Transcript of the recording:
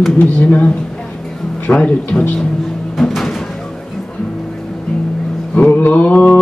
And I try to touch them. Oh Lord.